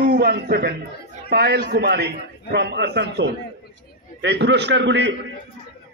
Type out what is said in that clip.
217 Payel Kumari from Asansol. এই পুরস্কারগুলি।